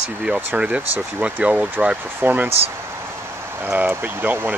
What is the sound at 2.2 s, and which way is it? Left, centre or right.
Speech, right.